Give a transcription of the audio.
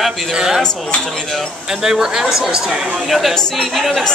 They were assholes to me, though. And they were assholes to you. You know that scene? You know that